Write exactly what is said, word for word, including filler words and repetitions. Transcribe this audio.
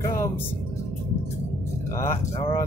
Comes. Ah, now we're on.